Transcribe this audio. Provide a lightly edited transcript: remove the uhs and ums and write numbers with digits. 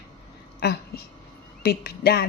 อ่ะ ปิดผิดด้าน